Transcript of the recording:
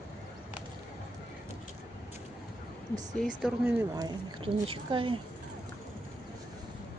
З цієї сторони немає, ніхто не чекає.